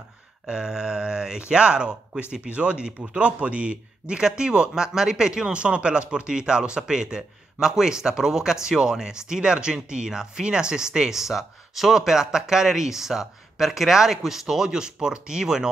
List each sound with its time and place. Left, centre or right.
0.5 s a man's voice: centre